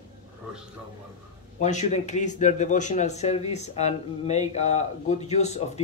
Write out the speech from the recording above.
Purushottam. One should increase their devotional service and make a good use of